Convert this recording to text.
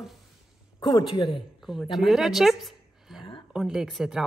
Kuvertüre. Kuvertüre-Chips. Ja. Und leg sie drauf.